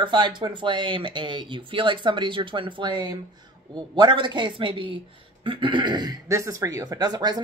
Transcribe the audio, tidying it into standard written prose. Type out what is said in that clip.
Verified twin flame, you feel like somebody's your twin flame, whatever the case may be, this is for you. If it doesn't resonate